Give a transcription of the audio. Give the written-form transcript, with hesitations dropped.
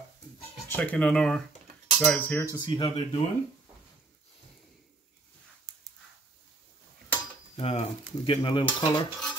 Checking on our guys here to see how they're doing. We're getting a little color.